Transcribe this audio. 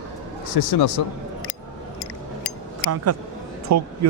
Sesi nasıl? Kanka, Tokyo.